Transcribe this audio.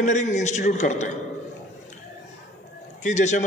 Engineering institute करतोय की ज्याच्यामध्ये.